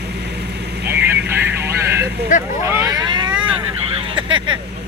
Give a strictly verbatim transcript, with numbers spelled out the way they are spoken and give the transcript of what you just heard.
วงเวียนสายโซห้า